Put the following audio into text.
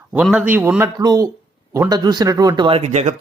ఉన్నది ఉన్నట్లు ఉండజూసినటువంటి వారికి జగత్తు.